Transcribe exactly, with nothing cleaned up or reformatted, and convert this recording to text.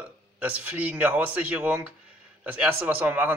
Das Fliegen der Haussicherung. Das Erste, was man machen